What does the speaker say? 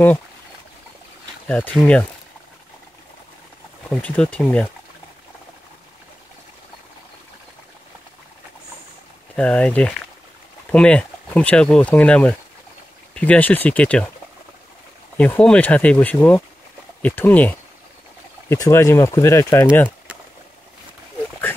자, 뒷면, 곰취도 뒷면. 자, 이제 봄에 곰취하고 동해나물 비교하실 수 있겠죠. 이 홈을 자세히 보시고 이 톱니, 이 두 가지만 구별할 줄 알면.